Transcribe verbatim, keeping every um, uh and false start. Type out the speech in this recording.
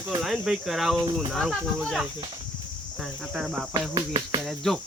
તો લાઈન ભાઈ કરાવો, ઉનાળો પૂરો જાય છે. આ તારા બાપાએ શું વેશ કર્યા જો.